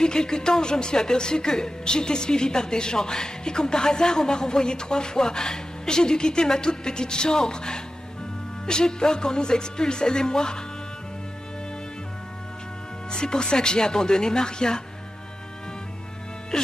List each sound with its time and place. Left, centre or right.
0.0 s speech: left
13.1 s speech: left